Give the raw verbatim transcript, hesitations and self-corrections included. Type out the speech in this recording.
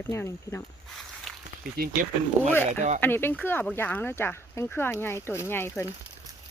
แนวนี้พี่น้อง ที่จริงเก็บเป็น อุ้ย แต่ว่า อันนี้เป็นเครือบางอย่างเลยจ้ะ เป็นเครือใหญ่ต้นใหญ่เพิ่น